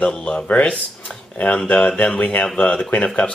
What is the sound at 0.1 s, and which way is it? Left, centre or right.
Speech, left.